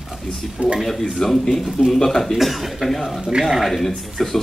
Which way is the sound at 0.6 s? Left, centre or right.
Right.